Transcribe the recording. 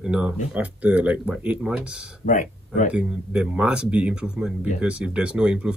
After like what, 8 months, I think there must be improvement because if there's no improvement.